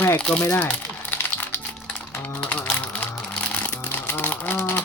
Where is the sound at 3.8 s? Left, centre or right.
Left.